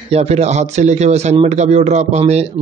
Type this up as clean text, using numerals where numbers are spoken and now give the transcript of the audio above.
या फिर हाथ से लिखे हुए असाइनमेंट का भी ऑर्डर आप हमें।